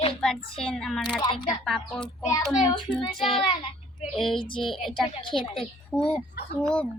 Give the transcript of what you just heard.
পারছেন আমার হাতে একটা পাঁপড় কত মুচমুচে। এই যে এটা খেতে খুব খুব।